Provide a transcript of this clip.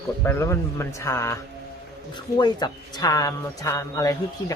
กดไปแล้วมันชา ถ้วยจับชามอะไรที่กิน